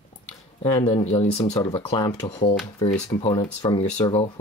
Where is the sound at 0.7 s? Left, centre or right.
Left.